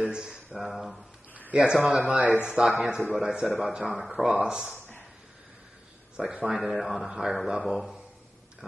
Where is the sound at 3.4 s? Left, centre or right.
Centre.